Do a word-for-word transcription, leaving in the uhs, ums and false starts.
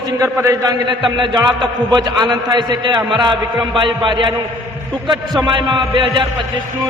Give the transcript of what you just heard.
Singer Paresh ડાંગીને તમને જણાવતા ખૂબ જ આનંદ થાય છે કે અમારા વિક્રમભાઈ બારિયાનું ટૂંક જ સમયમાં બે હજાર પચીસનું.